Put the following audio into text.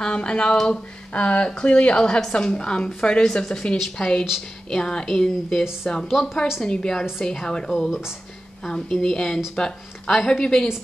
And I'll clearly I'll have some photos of the finished page in this blog post, and you'll be able to see how it all looks in the end. But I hope you've been inspired.